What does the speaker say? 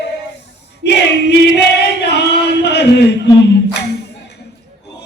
എങ്ങനെ ഞാൻ മറക്കും?